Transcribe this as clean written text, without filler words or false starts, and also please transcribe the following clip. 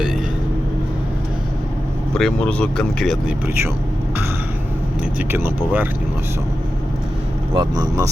Приморозок конкретний причому. Не тільки на поверхні, на всьому. Ладно, нас.